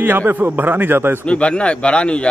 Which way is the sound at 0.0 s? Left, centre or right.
Right.